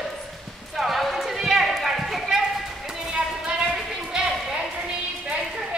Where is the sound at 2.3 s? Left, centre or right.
Centre.